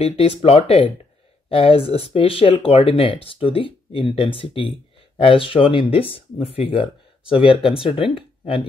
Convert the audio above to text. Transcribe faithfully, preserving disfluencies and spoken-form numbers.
It is plotted as spatial coordinates to the intensity as shown in this figure. So we are considering an